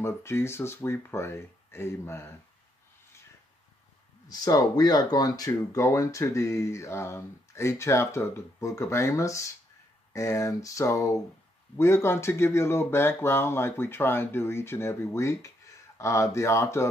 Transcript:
Of Jesus we pray. Amen. So we are going to go into the 8th chapter of the book of Amos. And so we're going to give you a little background like we try and do each and every week. The author